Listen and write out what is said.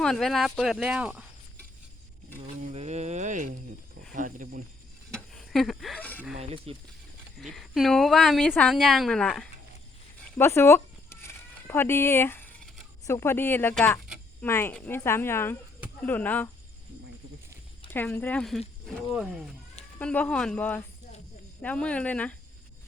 ฮอดเวลาเปิดแล้ว ลงเลยเขาทาจะได้บุญ สิไหมหรือสิ หนูว่ามีสามอย่างนั่นล่ะ บ่สุก พอดี สุกพอดีแล้วก็ไหม้ มีสามอย่าง ลุ้นเอา ไหมทุก แทมแทม โอ้ย มันบ่ฮ้อนบ่ แล้วมือเลยนะ